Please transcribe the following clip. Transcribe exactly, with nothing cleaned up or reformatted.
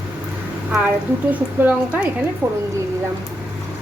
আর দুটো শুকনো লঙ্কা এখানে ফোড়ন দিয়ে দিলাম।